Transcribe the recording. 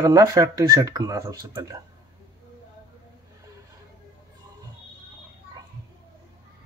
करना, factory set करना सबसे पहले।